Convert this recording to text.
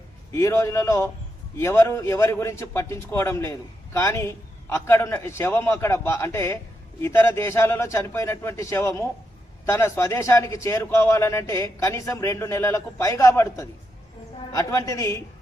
ఈ రోజులలో ఎవరు ఎవరి గురించి పట్టించుకోవడం లేదు. కానీ అక్కడున్న శవము అక్కడ అంటే ఇతర దేశాలలో చనిపోయినటువంటి శవము తన స్వదేశానికి చేరుకోవాలనంటే కనీసం 2 నెలలకు పైగా పడుతుంది. అటువంటిది.